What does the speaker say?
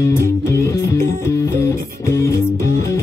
Techniques that fix this.